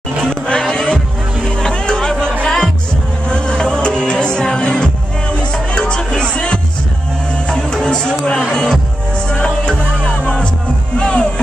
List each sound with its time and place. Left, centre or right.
0.3 s music: centre